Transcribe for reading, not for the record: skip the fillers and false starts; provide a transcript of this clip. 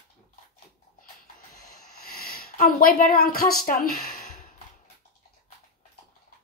I'm way better on custom.